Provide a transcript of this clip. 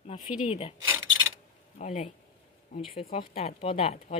Na ferida. Olha aí, onde foi cortado, podado. Olha.